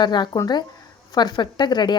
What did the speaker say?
ಹಾಕ್ಕೊಂಡ್ರೆ ಪರ್ಫೆಕ್ಟಾಗಿ ರೆಡಿ.